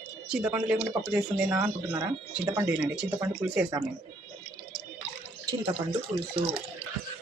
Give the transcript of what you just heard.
చింతపండు లేకుండా పప్పు చేస్తుంది నా అనుకుంటున్నారా? చింతపండు ఏనండి, చింతపండు పులుసు వేస్తాం మేము. చింతపండు పులుసు.